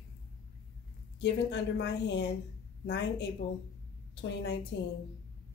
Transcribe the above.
Given under my hand, 9 April 2019.